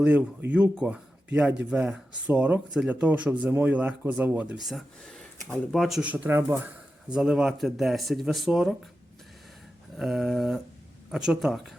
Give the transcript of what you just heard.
Лив Юко 5В40, це для того, щоб зимою легко заводився. Але бачу, що треба заливати 10В40. А що так?